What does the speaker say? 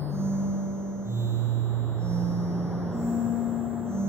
(no speech)